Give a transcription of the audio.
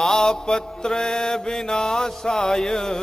तापत्रय विनाशाय।